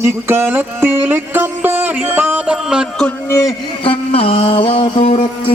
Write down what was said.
കുഞ്ഞിക്കലത്തിലെ കമ്പാരി മാമുണ്ണൻ കുഞ്ഞെ കണ്ണാവ തുറക്ക്.